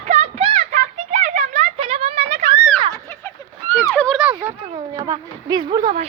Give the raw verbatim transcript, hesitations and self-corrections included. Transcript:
Kanka taktik vereceğim lan, telefon bende kalsın da. Çünkü buradan zor tırmanılıyor bak. Biz burada.